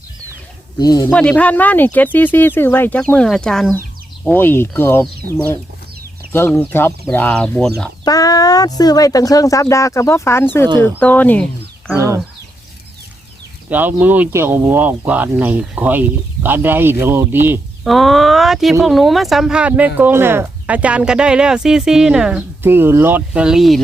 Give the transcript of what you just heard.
นี่ งวดที่ผ่านมานี่744ซื้อไว้จักมืออาจารย์ โอ้ย เกือบเกิ่งสัปดาห์บนอ่ะ ป้าดซื้อไว้ตั้งเครื่องสัปดาห์ก็บ่ฝันซื้อถือโตนี่เอา เจ้ามือเจ้าบอกกันในคอยก็ได้โลดี อ๋อ ที่พวกหนูมาสัมภาษณ์แม่กงน่ะ อาจารย์ก็ได้แล้ว44น่ะ ซื้อลอตเตอรี่